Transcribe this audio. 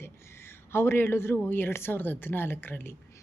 ಅವ್ರು ಹೇಳಿದ್ರು 2014ರಲ್ಲಿ.